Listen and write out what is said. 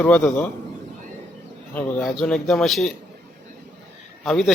सुरुवात होतो. हे बघा, अजून एकदम अशी हवी.